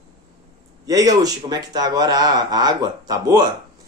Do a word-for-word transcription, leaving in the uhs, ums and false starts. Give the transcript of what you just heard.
E aí, gaúcho, como é que tá agora a água? Tá boa?